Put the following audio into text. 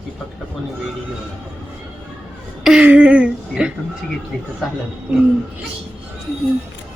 ती फक्त कोणी वेडी घेऊ नका. तिने तुमची घेतली तर चालेल.